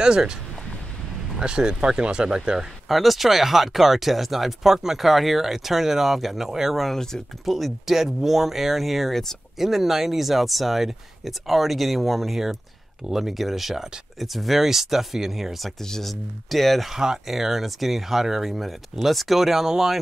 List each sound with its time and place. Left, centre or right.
1.4 s speech: centre
2.9 s speech: centre
6.8 s speech: centre
7.4 s speech: centre
9.6 s speech: centre
15.8 s speech: centre
16.9 s speech: centre